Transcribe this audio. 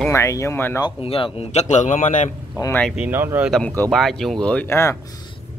Con này nhưng mà nó cũng chất lượng lắm anh em. Con này thì nó rơi tầm cỡ 3,5 triệu ha.